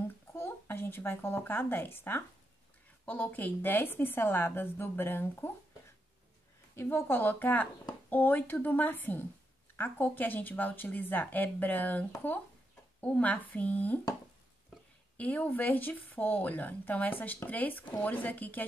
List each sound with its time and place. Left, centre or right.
0.5 s a woman's voice: left
6.7 s speech: left
15.1 s speech: left